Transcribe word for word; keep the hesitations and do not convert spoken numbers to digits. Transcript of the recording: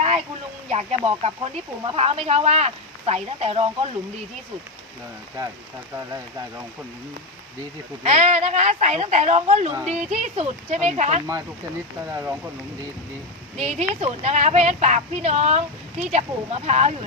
ได้คุณลุงอยากจะบอกกับคนที่ปลูกมะพร้าวไหมคะว่าใส่ตั้งแต่รองก้นหลุมดีที่สุด เออใช่ถ้าถ้าได้ได้รองก้นหลุมดีที่สุดเลย อ่านะคะ ใส่ตั้งแต่รองก้นหลุมดีที่สุดใช่ไหมคะ ต้นไม้ทุกชนิดถ้าได้รองก้นหลุมดีดี ดีที่สุดนะคะเพราะฉะนั้นฝากพี่น้องที่จะปลูกมะพร้าวอยู่